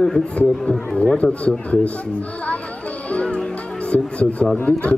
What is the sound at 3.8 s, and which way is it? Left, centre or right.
Speech, left.